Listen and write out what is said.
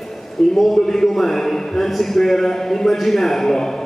Il mondo di domani, anzi per immaginarlo.